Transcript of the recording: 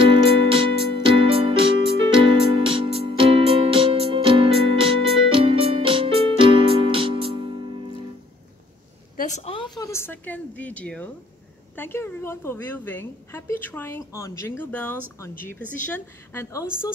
That's all for the second video. Thank you everyone for viewing. Happy trying on Jingle Bells on G position, and also